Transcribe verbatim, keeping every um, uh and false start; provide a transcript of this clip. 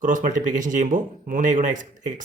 Cross multiplication ചെയ്യുമ്പോൾ മൂന്ന് ഗുണം എക്സ് എക്സ്.